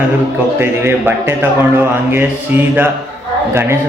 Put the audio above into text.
ನಗರಕ್ಕೆ ಹೋಗ್ತಾ ಇದೀವಿ. ಬಟ್ಟೆ ತಗೊಂಡು ಹಂಗೆ ಸೀದಾ ಗಣೇಶ.